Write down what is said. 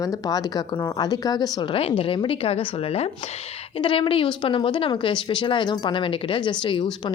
வந்து பாதுகாக்கணும், அதுக்காக சொல்கிறேன். இந்த ரெமடிக்காக சொல்லலை. இந்த ரெமடி யூஸ் பண்ணும்போது நமக்கு ஸ்பெஷலாக எதுவும் பண்ண வேண்டிய கிடையாது. ஜஸ்ட்டு யூஸ் பண்ணி.